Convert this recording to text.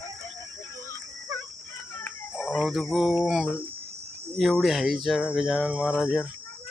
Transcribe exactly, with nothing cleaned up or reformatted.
देखो, एवढी आहे गजानन महाराज.